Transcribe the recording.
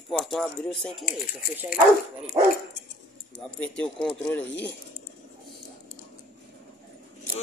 O portão abriu sem querer. Deixa eu fechar ele aqui, peraí. Eu apertei o controle aí.